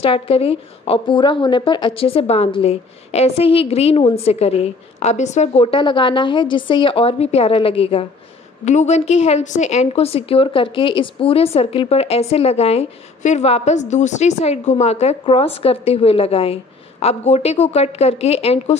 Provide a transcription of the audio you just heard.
Start करें और पूरा होने पर अच्छे से बांध लें। ऐसे ही ग्रीन ऊन से करें। अब इस पर गोटा लगाना है जिससे ये और भी प्यारा लगेगा। ग्लूगन की हेल्प से एंड को सिक्योर करके इस पूरे सर्किल पर ऐसे लगाएं, फिर वापस दूसरी साइड घुमाकर क्रॉस करते हुए लगाएं। अब गोटे को कट करके एंड को